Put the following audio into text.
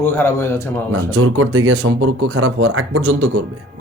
খারাপ হয়ে যাচ্ছে মা না, জোর করতে গিয়ে সম্পর্ক খারাপ হওয়ার আগ পর্যন্ত করবে।